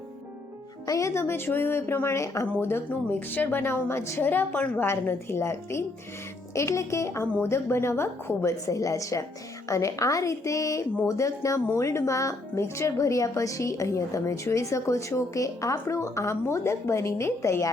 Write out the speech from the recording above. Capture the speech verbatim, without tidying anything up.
અહીંયા તમે જોયું એ પ્રમાણે આ મોદકનું મિક્સચર બનાવવામાં જરા પણ વાર નથી લાગતી, એટલે કે આ મોદક બનાવવા ખૂબ જ સહેલા છે. અને આ રીતે મોદકના મોલ્ડમાં મિક્સચર ભર્યા પછી અહીંયા તમે જોઈ શકો છો કે આપણું આ મોદક બનીને તૈયાર.